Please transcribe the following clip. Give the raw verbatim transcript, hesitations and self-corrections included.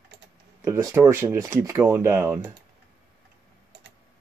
The distortion just keeps going down.